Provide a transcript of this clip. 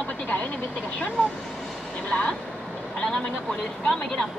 Patigayon investigasyon mo. Di ba? Alangan man nga pulis ka, may.